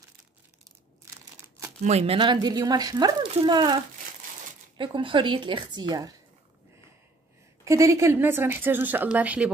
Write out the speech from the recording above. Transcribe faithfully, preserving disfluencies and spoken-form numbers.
المهم أنا غندير اليوم الأحمر وأنتم لكم حرية الاختيار. كذلك البنات غنحتاج ان شاء الله الحليب.